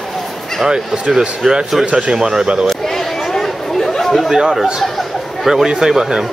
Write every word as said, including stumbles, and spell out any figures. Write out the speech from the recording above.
All right, let's do this. You're actually touching a Monterey, by the way. This is the otters. Brent, what do you think about him?